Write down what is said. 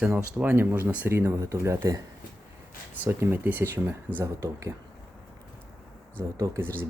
Це налаштування можна серійно виготовляти сотнями, тисячами заготовки. Заготовки з різьби.